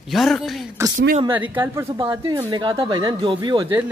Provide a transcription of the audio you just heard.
यार कसमें हमारी कल परसों बात हुई, हमने कहा था भाईजान जो भी हो जाए।